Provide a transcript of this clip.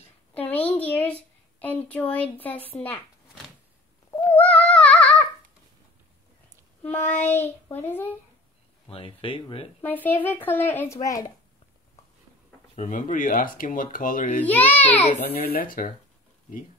The reindeers enjoyed the snack. What? What is it? My favorite. My favorite color is red. Remember, you asked him what color is his favorite on your letter. Yeah.